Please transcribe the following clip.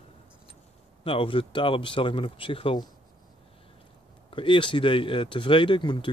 Nou, over de totale bestelling ben ik op zich wel qua eerste idee tevreden. Ik moet natuurlijk